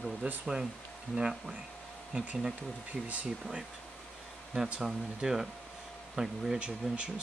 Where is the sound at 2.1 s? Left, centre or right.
Right.